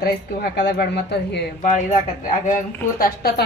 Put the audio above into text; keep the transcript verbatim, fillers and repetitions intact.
Ice cube ಹಾಕೋದ ಬೇಡ, ಮತ್ತು ಭಾಳ ಇದಾಕತ್ರಿ. ಆಗ ಪೂರ್ತಿ ಅಷ್ಟ.